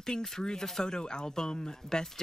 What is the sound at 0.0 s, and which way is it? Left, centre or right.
Speech, centre.